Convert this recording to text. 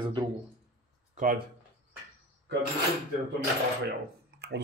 Za drugu. Kad? Kad utvrdite da to nije kafa, jel?